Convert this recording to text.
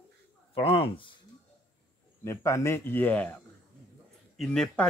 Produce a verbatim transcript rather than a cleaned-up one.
Frantz n'est pas né hier. Il n'est pas.